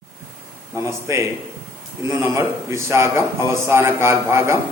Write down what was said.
നമസ്തേ. ഇന്ന് നമ്മൾ വിശാഖം അവസാന കാൽഭാഗം.